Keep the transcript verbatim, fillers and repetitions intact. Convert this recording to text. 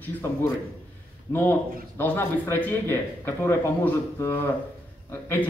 Чистом городе. Но должна быть стратегия, которая поможет э, эти